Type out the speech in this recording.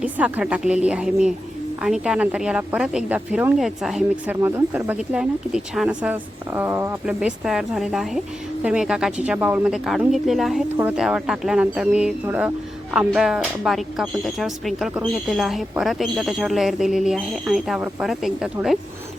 साखर टाकलेली आहे मी आणि त्यानंतर याला परत एकदा फिरवून घ्यायचं आहे मिक्सरमधून. तर बघितलं आहे ना, किती छान असं आपलं बेस तयार झालेलं आहे. तर मी एका काचेच्या बाउलमध्ये काढून घेतलेलं आहे. थोडं त्यावर टाकल्यानंतर मी थोडं आंब्या बारीक कापून त्याच्यावर स्प्रिंकल करून घेतलेलं आहे. परत एकदा त्याच्यावर लेअर दिलेली आहे आणि त्यावर परत एकदा थोडे.